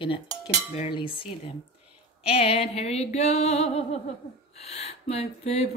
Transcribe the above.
Can barely see them. And here you go. My favorite.